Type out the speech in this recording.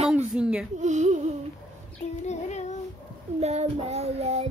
Mãozinha.